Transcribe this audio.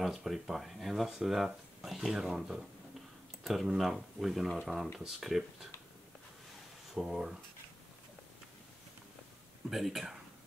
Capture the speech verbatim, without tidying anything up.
Raspberry Pi. And after that, here on the terminal, we're gonna run the script for Berricam.